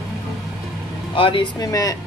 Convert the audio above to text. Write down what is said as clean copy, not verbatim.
और इसमें मैं